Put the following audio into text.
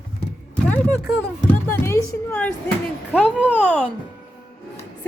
Gel bakalım, fırında ne işin var senin? Kavun.